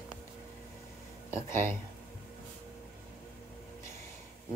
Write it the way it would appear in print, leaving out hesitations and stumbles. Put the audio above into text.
Okay.